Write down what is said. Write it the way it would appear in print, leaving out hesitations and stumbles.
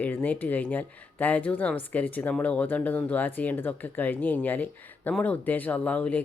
എഴുന്നേറ്റ് കഴിഞ്ഞാൽ തഹജ്ജുദ് നമസ്കരിച്ച് നമ്മൾ ഓതേണ്ടതും ദുആ ചെയ്യേണ്ടതൊക്കെ കഴിഞ്ഞ് കഴിഞ്ഞാൽ നമ്മുടെ ഉദ്ദേശം അള്ളാഹുവിലേക്ക്.